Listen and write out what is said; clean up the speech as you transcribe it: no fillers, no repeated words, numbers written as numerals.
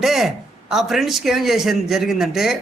అంటే ఆ ఫ్రెండ్స్కి ఏం చేసింది జరిగిందంటే,